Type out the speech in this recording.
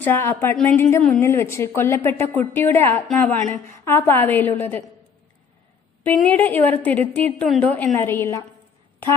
അപ്പാർട്ട്മെന്റിന്റെ മുന്നിൽ വെച്ച് കൊല്ലപ്പെട്ട കുട്ടിയുടെ ആത്മാവാണ് ആ പാവയിലുള്ളത്. പിന്നീട് ഇവർ തിരുത്തിയിട്ടുണ്ടോ എന്നറിയില്ല.